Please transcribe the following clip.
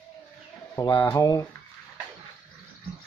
เพราะว่าเฮา